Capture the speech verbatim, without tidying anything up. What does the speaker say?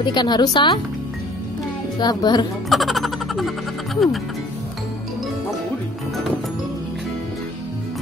Ikan harus ah? Sabar. Hmm.